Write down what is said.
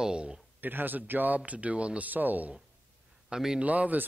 It has a job to do on the soul. I mean, love is